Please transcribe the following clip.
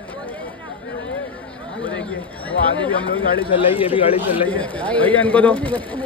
वो देखिए वो आगे भी हम लोग की गाड़ी चल रही है, ये भी गाड़ी चल रही है। भैया इनको तो।